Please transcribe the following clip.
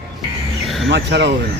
মাছ ছাড়া হবে না।